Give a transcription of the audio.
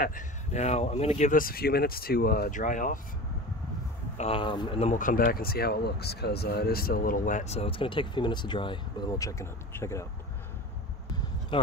Now I'm going to give this a few minutes to dry off, and then we'll come back and see how it looks, because it is still a little wet, so it's going to take a few minutes to dry, but then we'll check it out. All